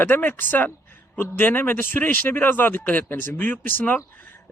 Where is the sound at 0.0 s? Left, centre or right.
Left.